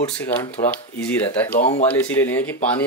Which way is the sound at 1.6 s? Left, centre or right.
Left.